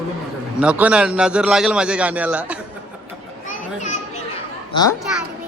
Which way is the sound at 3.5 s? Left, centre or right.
Left.